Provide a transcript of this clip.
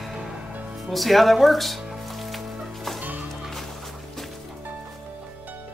We'll see how that works.